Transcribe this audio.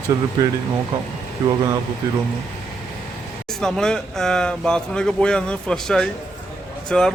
ചെറിയൊരു പേടി. നോക്കാം ക്യൂ ഒക്കെ നേരത്തെ തീരുമെന്ന്. നമ്മൾ ബാത്റൂമിലൊക്കെ പോയി അന്ന് ഫ്രഷായി ചെറുതായിട്ട്.